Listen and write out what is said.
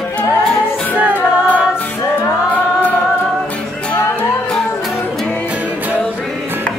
Que sera, sera, whatever will be, will be.